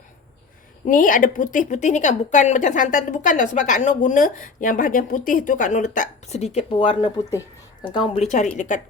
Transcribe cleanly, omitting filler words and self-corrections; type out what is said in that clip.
Ni ada putih-putih ni kan, bukan macam santan tu bukan tau. Sebab Kak Noh guna yang bahagian putih tu, Kak Noh letak sedikit pewarna putih. Kamu boleh cari dekat.